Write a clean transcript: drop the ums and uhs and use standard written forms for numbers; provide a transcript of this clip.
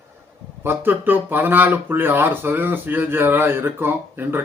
10 to 14.6% சிஏஜிஆராக இருக்கும் என்று.